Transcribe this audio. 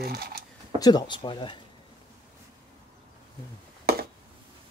In to the hot spider.